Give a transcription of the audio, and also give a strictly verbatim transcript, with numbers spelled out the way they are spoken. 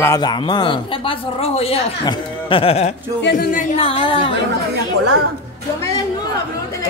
La dama. Tres vasos rojos lleva. Eso no es nada. Una piña colada. Yo me desnudo, pregúntele.